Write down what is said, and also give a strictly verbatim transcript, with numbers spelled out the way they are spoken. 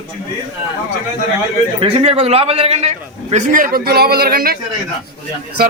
President గారు కొద్దిగా లోపల జరగండి. ప్రెసిడెంట్ గారు కొద్దిగా లోపల జరగండి సార్.